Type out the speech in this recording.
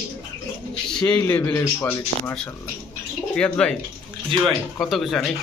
সেই লেভেলের কোয়ালিটি মাশাআল্লাহ। রিয়াদ ভাই। জি ভাই। কত কিছু জানি?